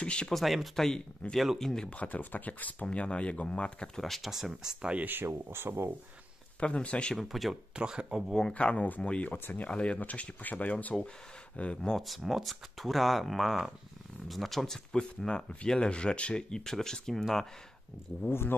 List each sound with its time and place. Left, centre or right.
0.0 s speech: centre
0.3 s speech: centre
1.9 s speech: left
4.0 s speech: centre
4.3 s speech: centre
5.0 s speech: right
6.6 s speech: left
7.2 s speech: centre
7.7 s speech: centre
8.3 s speech: centre
8.5 s speech: left
12.3 s speech: centre
18.2 s speech: left